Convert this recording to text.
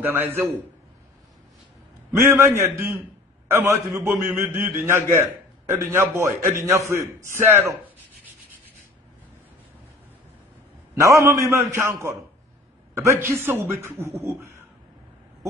Organize wo. Me manya din ɛma atumi bɔ me din de nya girl, de nya boy, de nya fame. Sɛɛ no. Na wama me ma ntwa nkɔ no. Ɛbɛgye sɛ wobɛtwi.